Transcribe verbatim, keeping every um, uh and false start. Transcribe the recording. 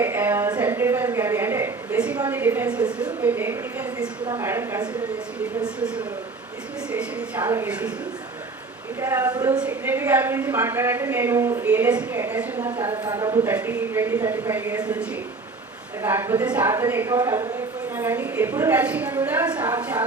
Self defence కానీ అంటే basic on the defences మేము ఏం డిఫెన్స్ తీసుకున్నా మేడం కన్సిడర్ చేసి డిఫెన్సెస్ డిస్మిస్ చేసింది చాలా కేసెస్. ఇంకా ఇప్పుడు సెక్రటరీ గారి గురించి మాట్లాడాలంటే నేను డిఎల్ఎస్కి అటాచ్ ఉన్నా చాలా దాదాపు thirty twenty thirty five years నుంచి. కాకపోతే సార్తో ఎక్కువ కలవలేకపోయినా కానీ ఎప్పుడు కలిసినా కూడా సార్ చాలా.